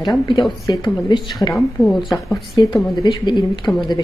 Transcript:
Bir də 37,5 çıxıram. Bu olacaq 37,5 bir də 22,5.